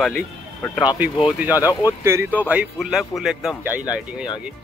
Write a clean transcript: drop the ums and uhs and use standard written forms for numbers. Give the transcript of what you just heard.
वाली, और ट्रैफिक बहुत ही ज्यादा। ओ तेरी तो भाई फुल है, फुल एकदम। क्या ही लाइटिंग है यहाँ की।